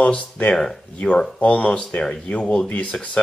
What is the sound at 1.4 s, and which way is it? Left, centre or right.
Speech, left.